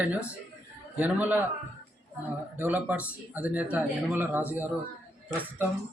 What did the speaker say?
News Yanamala developers అధినేత యనుమల రాజు గారు ప్రస్తుతం.